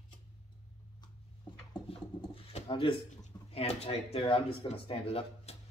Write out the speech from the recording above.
I'm just hand tight there. I'm just going to stand it up.